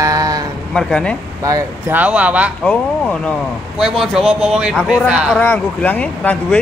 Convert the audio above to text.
Mergane? Jawa, Pak. Oh, no. Kowe wong Jawa apa wong Indonesia? Aku ora nganggo gelange, ora duwe.